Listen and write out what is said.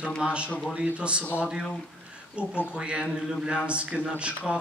Mašo bo letos vodil upokojeni ljubljanski nadškof.